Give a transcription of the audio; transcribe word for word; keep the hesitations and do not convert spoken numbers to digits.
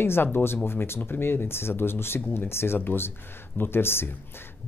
a doze movimentos no primeiro, entre seis a doze no segundo, entre seis a doze no terceiro.